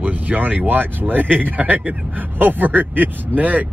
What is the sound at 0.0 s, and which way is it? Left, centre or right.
Speech, right.